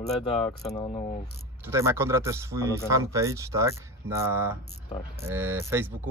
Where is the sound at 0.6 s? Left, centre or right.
Centre.